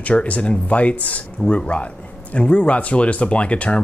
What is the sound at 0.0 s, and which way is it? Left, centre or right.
Speech, left.